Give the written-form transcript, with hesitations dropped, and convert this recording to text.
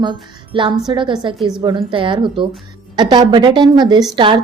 मग लांबसडक असा किस बनून तयार होतो. आता बटाट्यांमध्ये स्टार्च.